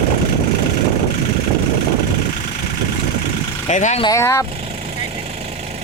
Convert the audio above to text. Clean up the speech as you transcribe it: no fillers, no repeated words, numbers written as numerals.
ไปทางไหนครับ